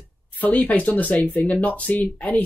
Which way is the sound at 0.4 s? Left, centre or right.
Left.